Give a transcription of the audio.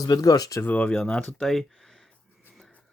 Z Bydgoszczy wyłowiona. Tutaj.